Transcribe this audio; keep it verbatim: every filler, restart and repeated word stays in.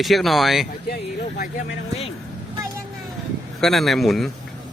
เชือกหน่อย ไปเชือกอีกลูกไปเชือกไม่ต้องวิ่ง ไปยังไง ก็นั่นไงหมุน